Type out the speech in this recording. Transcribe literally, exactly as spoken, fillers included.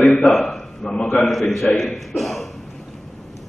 మరింత నమ్మకాన్ని పెంచాయి.